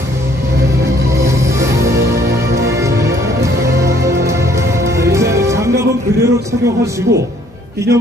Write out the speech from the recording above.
자, 이제 장갑은 그대로 착용하시고 기념.